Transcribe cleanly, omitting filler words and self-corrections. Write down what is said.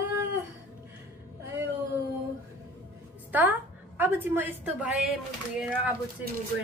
आयो त अब चाहिँ म यस्तो भएँ मुख धोएर। अब चाहिँ म गएर।